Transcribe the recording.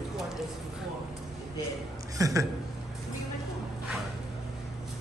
Record this before you're dead.